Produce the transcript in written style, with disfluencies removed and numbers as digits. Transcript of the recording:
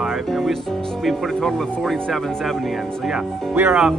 And we put a total of 47.70 in. So yeah, we are up.